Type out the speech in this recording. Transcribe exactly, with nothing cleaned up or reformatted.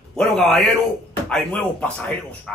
Bueno, caballero, hay nuevos pasajeros.